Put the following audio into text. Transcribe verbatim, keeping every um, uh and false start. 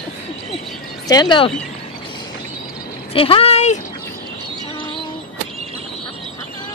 Stand up. Say hi. Hi.